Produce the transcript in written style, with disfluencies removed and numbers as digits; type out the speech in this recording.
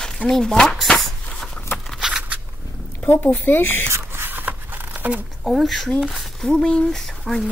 I mean box. Purple fish and orange tree, blue wings on.